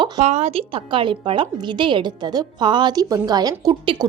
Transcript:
பாதி தக்காளி பழம் விதை எடுத்தது, பாதி வெங்காயம் குட்டி.